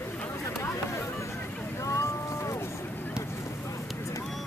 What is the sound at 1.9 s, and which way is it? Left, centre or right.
Boat, left.